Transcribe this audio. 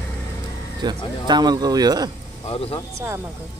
त्यो चामलको उयो हो। अरू छ? चामलको।